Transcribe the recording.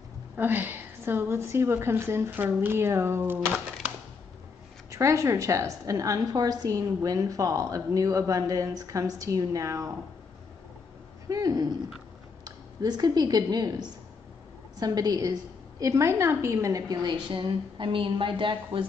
Okay, so let's see what comes in for Leo. Treasure chest. An unforeseen windfall of new abundance comes to you now. This could be good news. Somebody is, it might not be manipulation. I mean, my deck was